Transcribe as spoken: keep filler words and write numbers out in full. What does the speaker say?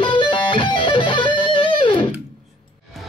(no speech)